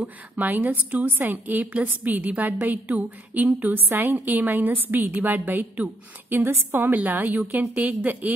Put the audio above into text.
minus 2 sin A plus B divided by 2 into sin A minus B divided by 2. In this formula, you can take the A